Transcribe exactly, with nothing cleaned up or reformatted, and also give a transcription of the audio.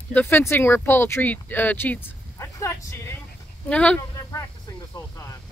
The fencing where Paul treat, uh, cheats. I'm not cheating. Uh-huh. I'm over there practicing this whole time.